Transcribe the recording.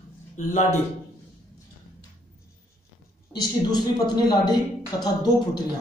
लाडी, इसकी दूसरी पत्नी लाडी तथा दो पुत्रियां।